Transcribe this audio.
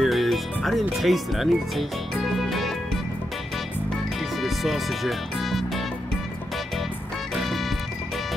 Here is, I didn't taste it. I need to taste it. Piece of the sausage here.